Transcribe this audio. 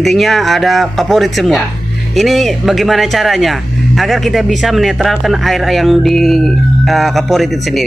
Intinya ada kaporit semua. Ya. Ini bagaimana caranya agar kita bisa menetralkan air yang di kaporit itu sendiri?